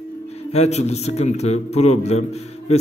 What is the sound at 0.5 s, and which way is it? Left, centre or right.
A man's voice, left.